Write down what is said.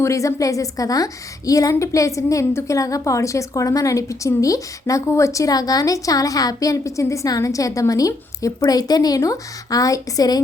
Tourism places కదా, ఇలాంటి ప్లేసెస్ని ఎందుకు ఇలాగా పాడు చేసుకోవడం అని అనిపించింది నాకు. వచ్చి రాగానే చాలా హ్యాపీ అనిపించింది స్నానం చేద్దామని. ఎప్పుడైతే నేను ఆ సరైన.